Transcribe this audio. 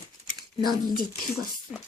넌 이제 죽었어.